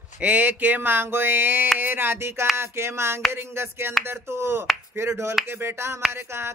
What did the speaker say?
ए के मांगो ए राधिका, के मांगे रिंगस के अंदर तू? फिर ढोल के बेटा हमारे कहाँ।